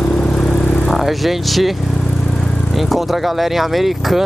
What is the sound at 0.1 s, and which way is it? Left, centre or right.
Vehicle, centre.